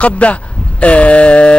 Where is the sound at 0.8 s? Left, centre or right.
Left.